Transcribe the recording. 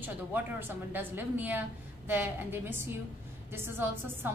Or the water, or someone does live near there and they miss you. This is also